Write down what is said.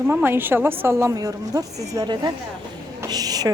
Ama inşallah sallamıyorumdur sizlere de. Şöyle.